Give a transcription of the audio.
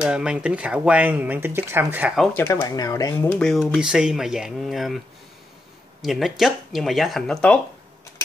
mang tính khả quan, mang tính chất tham khảo cho các bạn nào đang muốn build PC mà dạng nhìn nó chất nhưng mà giá thành nó tốt.